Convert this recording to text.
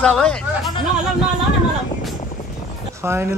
Finally.